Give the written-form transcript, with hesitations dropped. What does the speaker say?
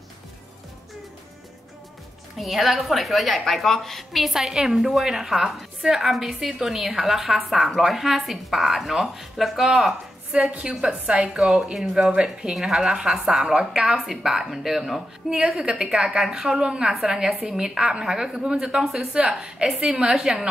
อย่างนี้ถ้าก็คนไหนคิดว่าใหญ่ไปก็มีไซส์ M ด้วยนะคะ เสื้อ Ambisi ตัวนี้นะคะราคา 350 บาทเนาะแล้วก็เสื้อ Cute but Psycho in Velvet Pink นะคะ ราคา 390 บาทเหมือนเดิมเนาะนี่ก็คือกติกาการเข้าร่วมงานสรัญญาซี Meet Up นะคะ ก็คือเพื่อนๆจะต้องซื้อเสื้อ SC Merch อย่าง